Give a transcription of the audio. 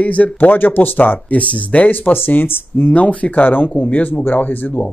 Laser, pode apostar, esses 10 pacientes não ficarão com o mesmo grau residual.